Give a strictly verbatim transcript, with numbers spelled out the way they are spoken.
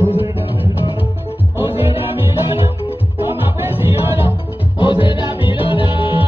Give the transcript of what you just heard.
Ó ṣe dá mi lọ́lá. Ọmọ pèsè ọlá. Ó ṣe dá mi lọ́lá.